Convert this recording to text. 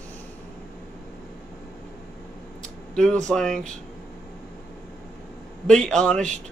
Do the things. Be honest.